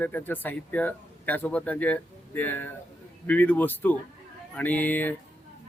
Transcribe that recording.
त्यांचे साहित्य, त्यासोबत त्यांचे विविध वस्तू आणि.